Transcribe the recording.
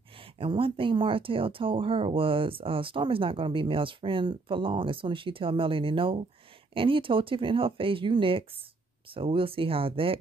And one thing Martell told her was Stormi's not going to be Mel's friend for long as soon as she tell Melanie no. And he told Tiffany in her face, you next. So we'll see how that